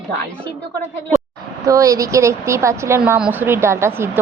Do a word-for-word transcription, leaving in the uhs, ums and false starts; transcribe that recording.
ডাল সিদ্ধ করা থাকলে। তো এদিকে দেখতেই পাচ্ছিলেন মা মুসুরির ডালটা সিদ্ধ।